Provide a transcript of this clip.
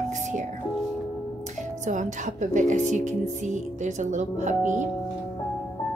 Here. So on top of it, as you can see, there's a little puppy.